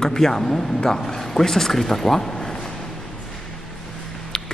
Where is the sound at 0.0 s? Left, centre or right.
Centre.